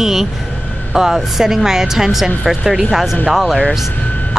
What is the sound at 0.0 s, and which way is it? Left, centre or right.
A woman's voice, centre.